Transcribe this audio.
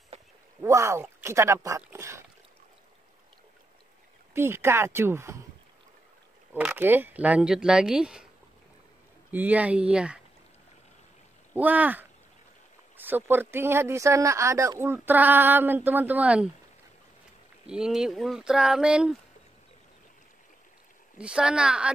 Wow, kita dapat Pikachu. Oke, lanjut lagi. Iya. Wah, sepertinya di sana ada Ultraman teman-teman. Ini Ultraman. Di sana.